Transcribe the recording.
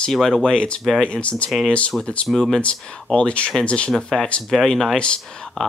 See right away, it's very instantaneous with its movements, all the transition effects, very nice.